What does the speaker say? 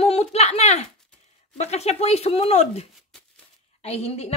Namumutla na. Baka siya po ay sumunod. Ay hindi na.